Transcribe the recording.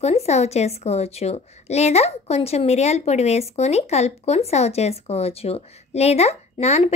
Serve చేసుకోవచ్చు. లేదా కొంచెం మిరియాల పొడి వేసుకొని కలుపుకొని సర్వ్ చేసుకోవచ్చు. లేదా.